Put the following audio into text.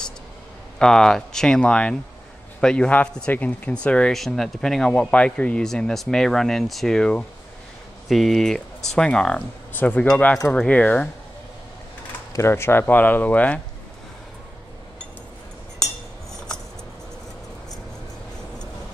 Chain line, but you have to take into consideration that depending on what bike you're using, this may run into the swing arm. So if we go back over here, get our tripod out of the way.